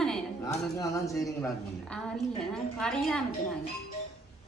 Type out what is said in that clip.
நான் அதான் செய்றீங்களா? இல்லை, நாங்கள் கறி தான் வைக்கிறாங்க.